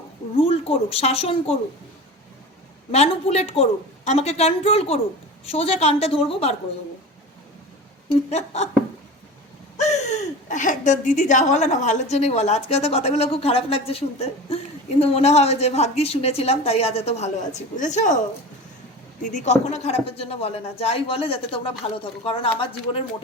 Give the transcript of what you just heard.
Rule করুক, শাসন করুক, ম্যানুপুলেট করুক, আমাকে কন্ট্রোল করুক, সোজা কানটা ধরবো, বার করে দেবো। একদম। দিদি যা বলে না ভালোর জন্যই বলে। আজকে হয়তো কথাগুলো খুব খারাপ লাগছে শুনতে, কিন্তু মনে হবে যে ভাগ্যিস শুনেছিলাম, তাই আজ এত ভালো আছি, বুঝেছো? দিদি কখনো খারাপের জন্য বলে না, যাই বলে যাতে তোমরা ভালো থাকো, কারণ আমার জীবনের মোটো।